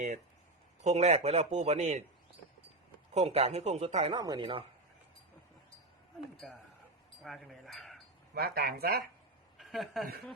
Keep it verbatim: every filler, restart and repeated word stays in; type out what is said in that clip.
โค้งแรกไปแล้วปูวันนี้โค้งกลางให้โค้งสุดท้ายเนาะมื้อนี้เนาะ มันก็ว่าจังไดล่ะ ว่ากลางซะ